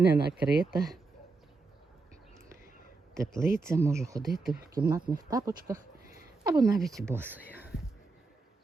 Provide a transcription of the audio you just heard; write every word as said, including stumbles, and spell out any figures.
Не накрита теплиця, можу ходити в кімнатних тапочках або навіть босою.